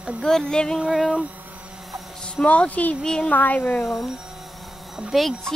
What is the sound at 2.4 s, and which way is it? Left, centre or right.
Speech, left.